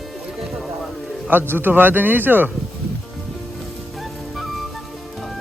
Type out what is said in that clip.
আর জুতো পাইতে নিয়েছো?